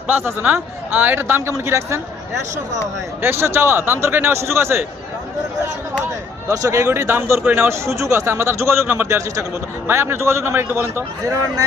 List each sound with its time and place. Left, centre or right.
0.1 s a man's voice: right
3.2 s a man's voice: right
6.5 s a man's voice: right